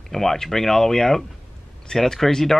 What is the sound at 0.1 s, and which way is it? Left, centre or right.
Speech, centre.